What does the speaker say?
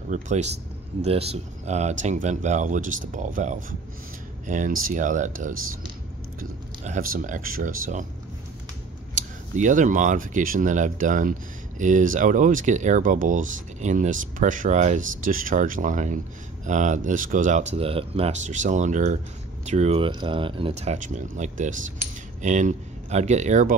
Replace this tank vent valve with just a ball valve and see how that does, 'cause I have some extra. So the other modification that I've done is I would always get air bubbles in this pressurized discharge line. This goes out to the master cylinder through an attachment like this, and I'd get air bubbles.